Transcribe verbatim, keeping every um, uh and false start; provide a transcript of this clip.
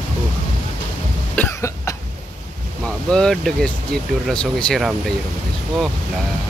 Uh. Mak bede guys, jidur langsung siram deh guys. Oh lah.